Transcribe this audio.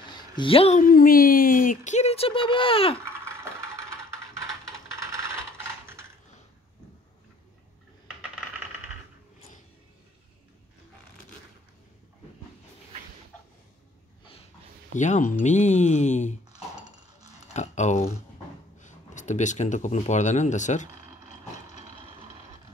Yummy के रहेछ बाबा? Yummy. Uh-oh, त्यस्तो बेसकेन त कोप्नु पर्दैन नि त सर।